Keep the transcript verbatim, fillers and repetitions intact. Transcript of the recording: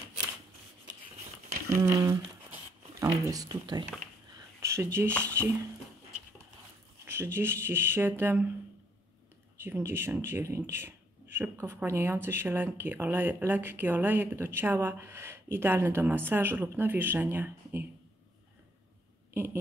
Mm. O, jest tutaj trzydzieści, trzydzieści siedem, dziewięćdziesiąt dziewięć. Szybko wchłaniający się lekki olej, lekki olejek do ciała, idealny do masażu lub nawilżenia i, i,